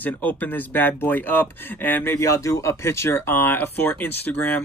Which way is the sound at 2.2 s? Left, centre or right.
Left.